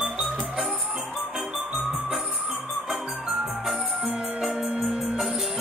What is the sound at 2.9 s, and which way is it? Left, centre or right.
Music, centre.